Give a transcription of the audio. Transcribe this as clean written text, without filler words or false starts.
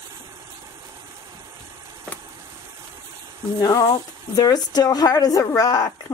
No, they're still hard as a rock.